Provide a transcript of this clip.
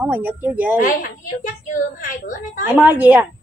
Ở ngoài Nhật chưa về. Ê, thằng Hiếu chắc chưa hai bữa nó tới. Ngày mai về à?